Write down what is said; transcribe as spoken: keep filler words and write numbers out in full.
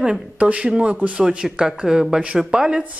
Толщиной кусочек, как большой палец.